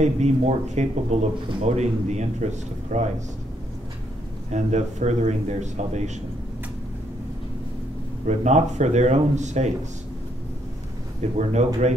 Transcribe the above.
May be more capable of promoting the interest of Christ and of furthering their salvation. Were it not for their own sakes, it were no great